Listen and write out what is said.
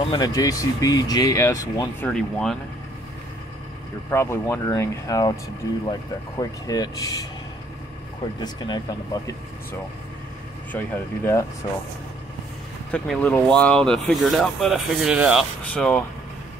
I'm in a JCB JS131. You're probably wondering how to do like the quick hitch, quick disconnect on the bucket. So I'll show you how to do that. So it took me a little while to figure it out, but I figured it out. So